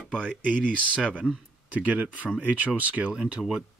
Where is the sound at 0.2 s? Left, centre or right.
Right.